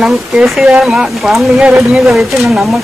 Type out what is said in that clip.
కేసీఆర్ మా రామలింగారెడ్డి మీద పెట్టిన నమ్మకం.